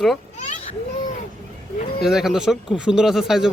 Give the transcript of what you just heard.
এই দেখেন দর্শক, খুব সুন্দর আছে, সাইজে।